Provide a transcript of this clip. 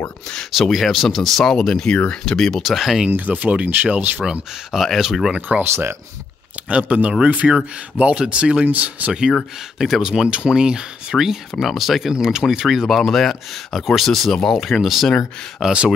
So we have something solid in here to be able to hang the floating shelves from as we run across that. Up in the roof here, vaulted ceilings. So here, I think that was 123, if I'm not mistaken, 123 to the bottom of that. Of course, this is a vault here in the center. So